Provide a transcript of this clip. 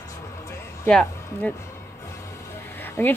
Yeah. I'm gonna